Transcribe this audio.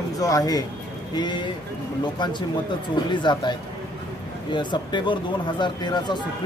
जो आहे हे लोकांची मतं चोरली जात आहेत. September 2013चा supreme.